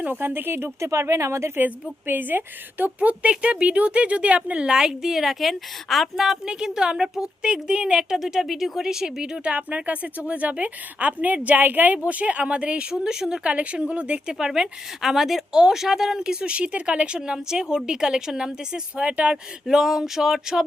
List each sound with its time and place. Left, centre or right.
0.0 s speech: right
1.6 s a woman's voice: right; by 13.5 s centre
13.5 s speech: right
14.3 s a woman's voice: centre
19.6 s a woman's voice: centre